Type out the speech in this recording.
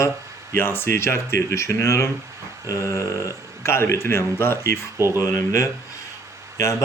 Yansıyacak diye düşünüyorum. Galibiyetin yanında iyi futbol da önemli. Yani.